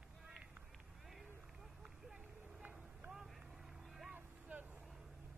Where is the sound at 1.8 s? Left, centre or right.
Centre.